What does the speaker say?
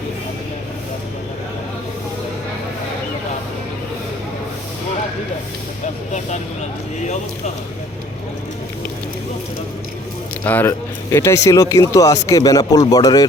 আর এটাই ছিল কিন্তু আজকে বেনাপোল বর্ডারের।